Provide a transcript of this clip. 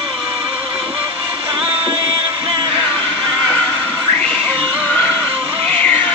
Caught in a bad romance. Oh.